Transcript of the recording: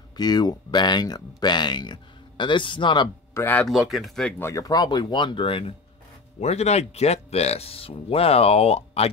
Pew, bang, bang. And this is not a bad looking Figma. You're probably wondering, where did I get this? Well, I